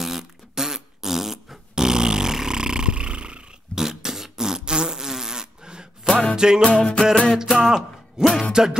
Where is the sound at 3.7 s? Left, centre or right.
Centre.